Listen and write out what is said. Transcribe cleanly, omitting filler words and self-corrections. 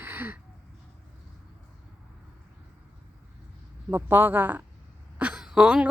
บ่ปอก็ฮ้อง